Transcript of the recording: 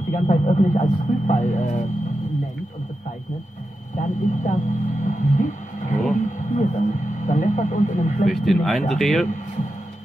Die ganze Zeit öffentlich als Prüffall nennt und bezeichnet, dann ist das diskreditierend. Dann lässt das uns in einem Wenn ich den eindrehe,